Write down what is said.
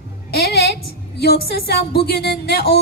Evet, yoksa sen bugünün ne